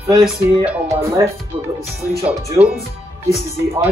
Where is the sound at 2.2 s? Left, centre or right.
Centre.